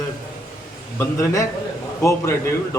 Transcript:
ಬಂದ್ರೇ cooperative.